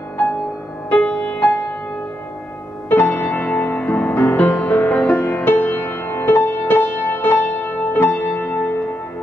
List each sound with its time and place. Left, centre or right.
0.8 s music: centre
2.9 s music: left